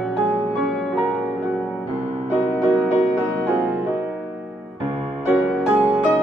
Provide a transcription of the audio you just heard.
(no speech)